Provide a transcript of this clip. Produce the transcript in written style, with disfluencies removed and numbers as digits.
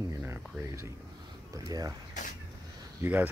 You're not crazy. But yeah, you guys.